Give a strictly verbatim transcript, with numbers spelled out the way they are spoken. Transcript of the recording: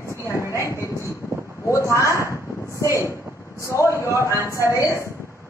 three hundred eighty. Both are same. So your answer is.